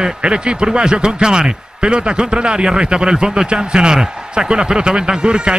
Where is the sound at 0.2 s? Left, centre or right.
Right.